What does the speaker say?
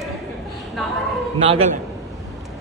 Nagaland.